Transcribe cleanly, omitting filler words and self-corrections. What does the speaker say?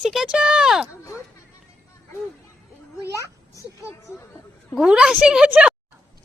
শিখেছো? ঘোড়া শিখেছো?